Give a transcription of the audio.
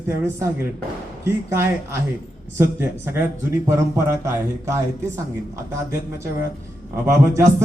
त्यावेळेस सांगेल की काय आहे सत्य, सगळ्यात जुनी परंपरा काय आहे, काय आहे ते सांगेन. आता अध्यात्माच्या वेळात बाबत जास्त.